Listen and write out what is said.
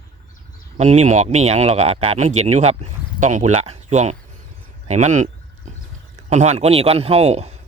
มันมีหมอกมีหยังแล้วก็อากาศมันเย็นอยู่ครับ ต้องพุ่นละช่วง ให้มัน ฮ้อนๆกว่านี้ก่อนเฮา